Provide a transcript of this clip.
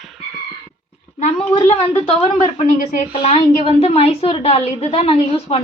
நம்ம ஊரில் வந்து துவரம் பருப்பு நீங்கள் சேர்க்கலாம். இங்கே வந்து மைசூர் டால் இதுதான் நாங்கள் யூஸ்.